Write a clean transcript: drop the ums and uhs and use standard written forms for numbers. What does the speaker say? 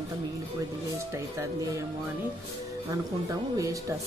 అంతా మిగిలిపోయింది, వేస్ట్ అవుతుంది ఏమో అని అనుకుంటాము. వేస్ట్.